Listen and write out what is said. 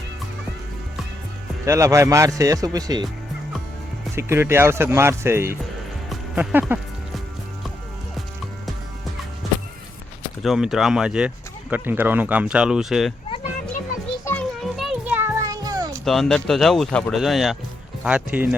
ચાલા ભાઈ મારશે એ શું પછી સિક્યુરિટી આવશે તો મારશે એ. જો મિત્રો, આમાં જે કટિંગ કરવાનું કામ ચાલુ છે. તો અંદર તો જવું છે આપણે. જો અહીંયા હાથી ને.